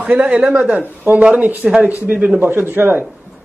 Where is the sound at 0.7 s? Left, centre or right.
Right.